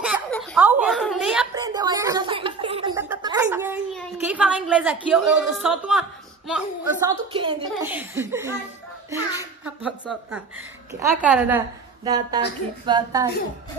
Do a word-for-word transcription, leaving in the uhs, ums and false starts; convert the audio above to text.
Ó, o outro nem aprendeu ainda. Já tá... Quem falar inglês aqui, eu, eu, eu solto uma, uma... Eu solto candy. Pode soltar. A cara da, da Tati, da Tati.